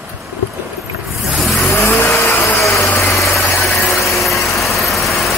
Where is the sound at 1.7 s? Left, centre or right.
Left.